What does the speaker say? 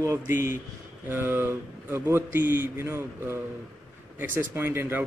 Of the both the access point and router.